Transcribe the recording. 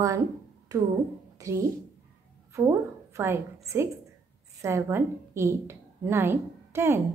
1 2 3 4 5 6 7 8 9 10।